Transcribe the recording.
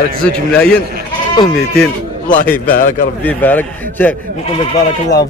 2,200,000. الله يبارك، ربي يبارك. شيخ نقول لك بارك الله.